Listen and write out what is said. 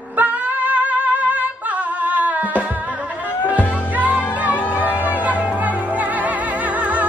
Bye bye. Yeah.